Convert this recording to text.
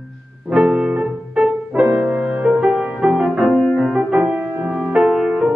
(no speech)